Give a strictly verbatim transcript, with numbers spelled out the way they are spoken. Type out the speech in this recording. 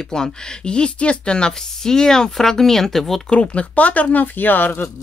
План. Естественно, все фрагменты вот крупных паттернов я